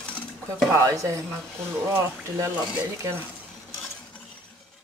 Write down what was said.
ခွဲခွးအီၤ မၤကိၢ်လိာ်လီၤ တုၤလၢလီၤဘျဲးဒ်ကဲလီၤ.